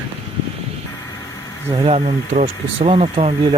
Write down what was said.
Заглянемо трошки в салон автомобіля.